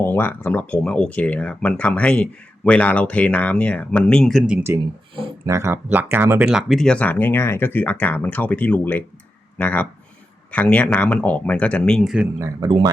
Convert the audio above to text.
องว่าสำหรับผมโอเคนะครับมันทำให้เวลาเราเทน้ำเนี่ยมันนิ่งขึ้นจริงๆนะครับหลักการมันเป็นหลักวิทยาศาสตร์ง่ายๆก็คืออากาศมันเข้าไปที่รูเล็ก นะครับ ทางเนี้ยน้ำมันออกมันก็จะนิ่งขึ้นนะมาดูใหม่